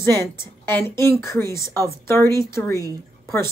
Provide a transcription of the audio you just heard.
An increase of 33%.